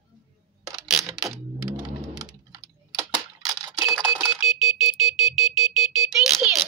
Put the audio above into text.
Thank you.